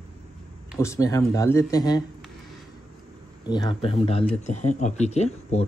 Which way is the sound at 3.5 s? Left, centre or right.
Centre.